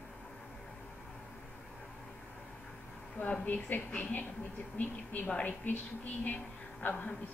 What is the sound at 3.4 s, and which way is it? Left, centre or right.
A woman's voice, left.